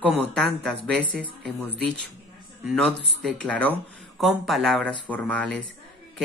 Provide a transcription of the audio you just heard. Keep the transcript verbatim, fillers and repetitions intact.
Como tantas veces hemos dicho, nos declaró con palabras formales.